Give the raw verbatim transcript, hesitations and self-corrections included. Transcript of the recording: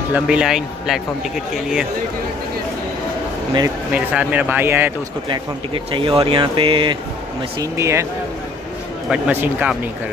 लंबी line platform ticket के लिए। मेरे मेरे साथ मेरा भाई आया है तो उसको प्लेटफॉर्म टिकट चाहिए और यहाँ पे मशीन भी है, बट मशीन काम नहीं कर रहा।